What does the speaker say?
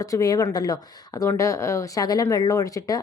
കുറച്ച് വേവുണ്ടല്ലോ, അതുകൊണ്ട് ശകലം വെള്ളം ഒഴിച്ചിട്ട്.